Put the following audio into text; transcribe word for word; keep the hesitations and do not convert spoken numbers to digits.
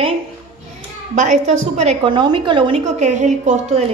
Va, esto es súper económico, lo único que es el costo del